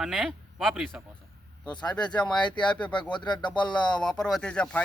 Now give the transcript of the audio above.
અને વાપરી શકો છો. તો સાહેબે જે માહિતી આપી ભાઈ, ગોદરેજ ડબલ વાપરવાથી જે ફાયદા.